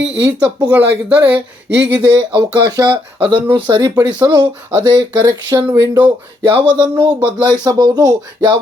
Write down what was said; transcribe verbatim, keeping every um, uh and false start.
ಈ ತಪ್ಪುಗಳಾಗಿದ್ದರೆ ಈಗಿದೆ ಅವಕಾಶ ಅದನ್ನು ಸರಿಪಡಿಸಲು. ಅದೇ ಕರೆಕ್ಷನ್ ವಿಂಡೋ. ಯಾವುದನ್ನು ಬದಲಾಯಿಸಬಹುದು, ಯಾವ.